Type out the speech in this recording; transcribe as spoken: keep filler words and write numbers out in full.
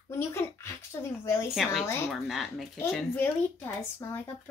When you can actually really smell Can't wait to it, warm that in my kitchen. It really does smell like a